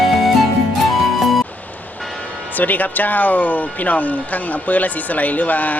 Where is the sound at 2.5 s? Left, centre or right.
Left.